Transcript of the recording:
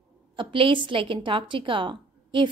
A place like Antarctica, if